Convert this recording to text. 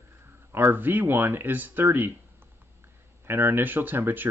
Our V1 is 30, and our initial temperature